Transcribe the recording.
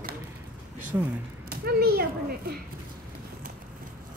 This one. Let me open it.